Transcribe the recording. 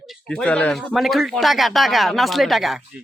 কি চ্যালেঞ্জ? মানে খালি টাকা টাকা, নাচলে টাকা।